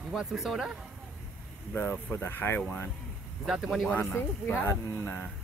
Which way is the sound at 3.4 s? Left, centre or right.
Centre.